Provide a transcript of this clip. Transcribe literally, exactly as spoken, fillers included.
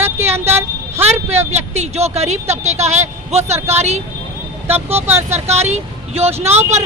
के अंदर हर व्यक्ति जो गरीब तबके का है वो सरकारी तबकों पर, सरकारी योजनाओं पर।